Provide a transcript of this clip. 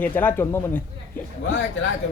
เหตุจลาจลบ่มื้อนี้ ว้ายจราจร